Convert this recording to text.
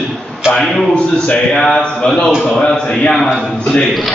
反应物是谁啊？什么漏斗要怎样啊？什么之类的。